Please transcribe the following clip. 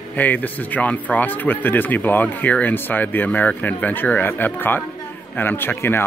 Hey, this is John Frost with the Disney Blog here inside the American Adventure at Epcot, and I'm checking out